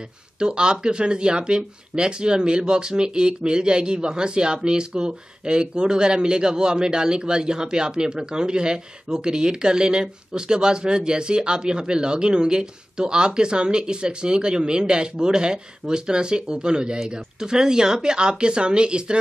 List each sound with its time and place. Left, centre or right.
0.4 s speech: right